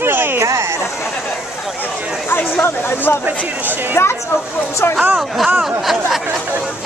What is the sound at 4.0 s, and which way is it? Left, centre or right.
Speech, left.